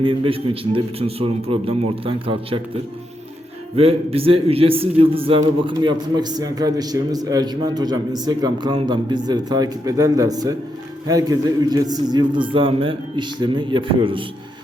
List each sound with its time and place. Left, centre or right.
0.0 s a man's voice: right
3.8 s a man's voice: right